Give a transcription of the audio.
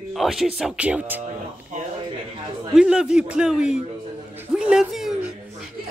Oh, she's so cute. We love you, Chloe. We love you.